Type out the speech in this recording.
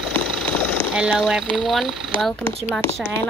Hello everyone, welcome to my channel.